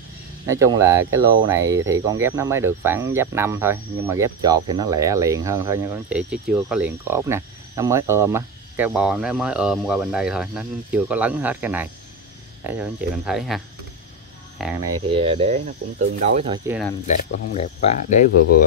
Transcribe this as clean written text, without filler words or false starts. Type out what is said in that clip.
Nói chung là cái lô này thì con ghép nó mới được khoảng giáp 5 thôi, nhưng mà ghép chột thì nó lẹ liền hơn thôi nha các anh chị, chứ chưa có liền cốt nè. Nó mới ôm á, cái bò nó mới ôm qua bên đây thôi, nó chưa có lấn hết cái này. Đấy cho anh chị mình thấy ha. Hàng này thì đế nó cũng tương đối thôi chứ nên đẹp cũng không đẹp quá, đế vừa vừa.